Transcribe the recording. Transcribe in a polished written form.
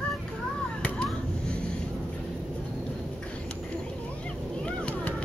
Good girl. Good. Yeah.